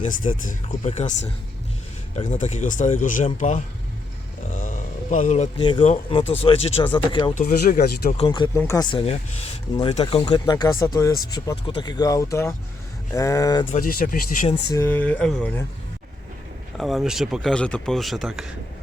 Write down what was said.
Niestety, kupę kasy. Jak na takiego starego rzempa, paruletniego, no to słuchajcie, trzeba za takie auto wyżygać i to konkretną kasę, nie? No i ta konkretna kasa to jest w przypadku takiego auta 25 tysięcy euro, nie? A wam jeszcze pokażę to Porsche tak.